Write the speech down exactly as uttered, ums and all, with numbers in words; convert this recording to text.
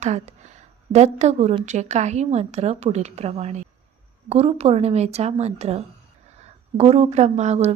अर्थात दत्तगुरूंचे काही मंत्र पुढीलप्रमाणे. गुरुपौर्णिमेचा मंत्र: गुरु ब्रह्मा गुरु.